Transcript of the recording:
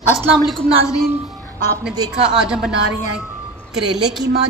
अस्सलाम वालेकुम नाज़रीन, आपने देखा आज हम बना रहे हैं करेले कीमा।